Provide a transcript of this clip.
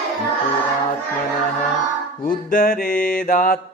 ముకురాత్మనః ఉద్ధరేదాత్మ.